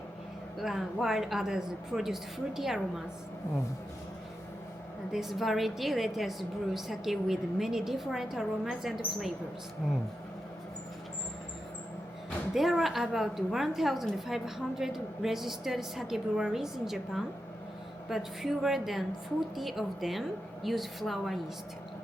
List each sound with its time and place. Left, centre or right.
0.6 s a woman's voice: centre
5.1 s a woman's voice: centre
12.5 s a woman's voice: centre